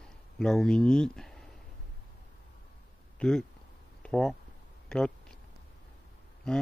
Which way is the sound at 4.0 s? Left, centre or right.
Centre.